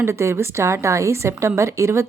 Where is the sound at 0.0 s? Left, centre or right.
Right.